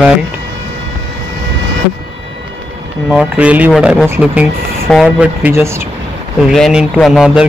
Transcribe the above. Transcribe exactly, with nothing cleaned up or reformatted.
Right. Not really what I was looking for, but we just ran into another.